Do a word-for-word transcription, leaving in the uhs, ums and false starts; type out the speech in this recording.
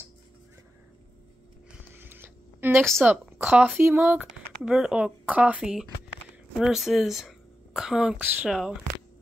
Next up, coffee mug or coffee versus conch shell.